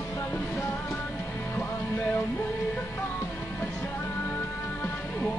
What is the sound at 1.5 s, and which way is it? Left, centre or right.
Music, centre.